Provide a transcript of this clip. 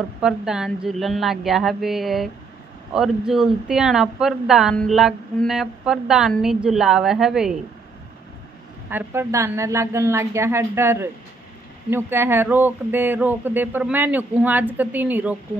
प्रधान झूलन लग गया है बे, और झूलती आना प्रधान ने प्रधान नहीं झुलावे है बे। और प्रधान ने लागन लग गया है डर, न्यू कह रोक दे रोक दे, पर मैं न्यू कहूँ आज कती नहीं रोकूं।